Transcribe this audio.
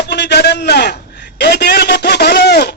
আপনি জানেন না, এদের মতো ভালো।